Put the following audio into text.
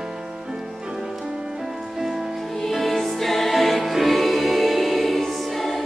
Christe, Christe.